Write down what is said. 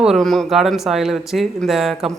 ஒரு கார்டன் சாயிலை வச்சு இந்த.